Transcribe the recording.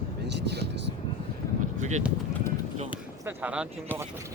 맨시티 같았어. 맞아. 그게 좀 풋살 잘하는 팀과 같았어.